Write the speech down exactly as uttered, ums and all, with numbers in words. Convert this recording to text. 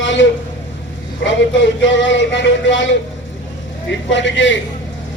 వాళ్ళు, ప్రభుత్వ ఉద్యోగాలు ఉన్నటువంటి వాళ్ళు ఇప్పటికీ.